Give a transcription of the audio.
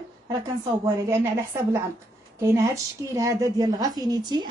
راه كنصاوبوها لها، لأن على حساب العنق. كاينه هذا الشكل هذا ديال ال raffinité.